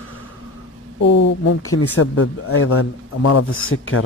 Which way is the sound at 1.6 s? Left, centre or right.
Left.